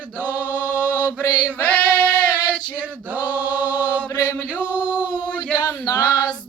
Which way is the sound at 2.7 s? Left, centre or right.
Right.